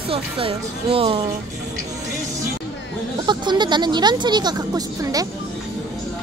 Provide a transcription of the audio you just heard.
왔어요. 우와. 오빠, 근데 나는 이런 트리가 갖고 싶은데?